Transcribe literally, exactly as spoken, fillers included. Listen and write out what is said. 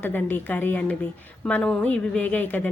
ఉంటుందండి ఈ కర్రీ అనేది. మనం ఇవి వేగాయి కదండి.